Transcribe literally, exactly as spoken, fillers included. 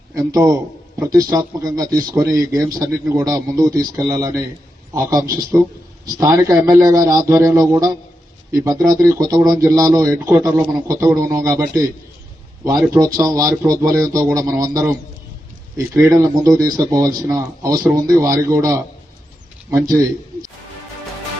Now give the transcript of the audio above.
ఎంతో ప్రతిష్టాత్మకంగా తీసుకొని ఈ గేమ్స్ అన్నింటిని కూడా ముందుకు తీసుకెళ్లాలని ఆకాంక్షిస్తూ, స్థానిక ఎమ్మెల్యే గారి ఆధ్వర్యంలో కూడా ఈ భద్రాద్రి కొత్తగూడెం జిల్లాలో హెడ్ క్వార్టర్లో మనం కొత్తగూడెం ఉన్నాం కాబట్టి వారి ప్రోత్సాహం, వారి ప్రోద్బలంతో కూడా మనం అందరం ఈ క్రీడలను ముందుకు తీసుకుపోవాల్సిన అవసరం ఉంది. వారికి కూడా మంచి.